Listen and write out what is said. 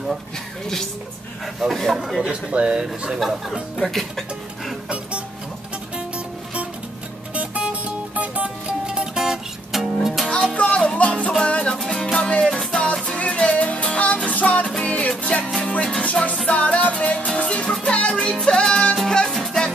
Just Okay, we'll just play and see what happens. Okay. I've got a lot to learn, I think I made a start today. I'm just trying to be objective with the choices that I make. Proceed, prepare, return, curse of death.